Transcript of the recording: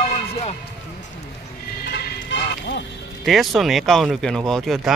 1351 રૂપિયાનો ભાવ થયો.